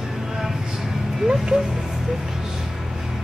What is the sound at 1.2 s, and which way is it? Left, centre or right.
Music, centre.